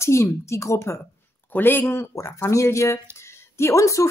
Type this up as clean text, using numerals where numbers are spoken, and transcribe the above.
Team, die Gruppe, Kollegen oder Familie, die